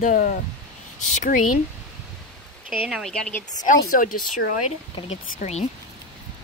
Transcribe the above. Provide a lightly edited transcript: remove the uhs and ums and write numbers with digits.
The screen. Okay, now we gotta get the screen. Also destroyed. Gotta get the screen.